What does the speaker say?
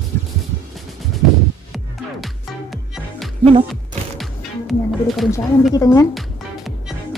Yan o. Yan, nabili ko rin siya. Ayan, nakikita niyo yan?